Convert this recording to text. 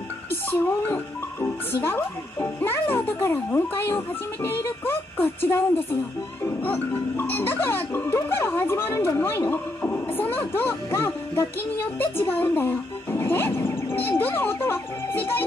子音違う？何の音から音階を始めているかが違うんですよ。だからドから始まるんじゃないの？そのドが楽器によって違うんだよ。え？どの音は世界。